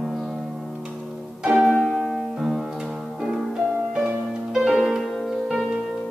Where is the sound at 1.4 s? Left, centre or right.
Centre.